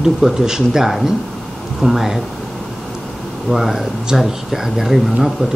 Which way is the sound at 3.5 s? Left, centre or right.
Centre.